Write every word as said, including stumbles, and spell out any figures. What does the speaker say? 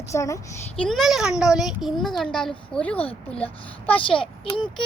ആണ്. ഇന്നലെ കണ്ടോലെ ഇന്ന് കണ്ടാലും ഒരു കുഴപ്പമില്ല. പക്ഷേ എനിക്ക്.